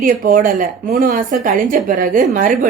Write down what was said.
போடலை. 3 மாதம் கழிஞ்ச பிறகு மறுபடியும்.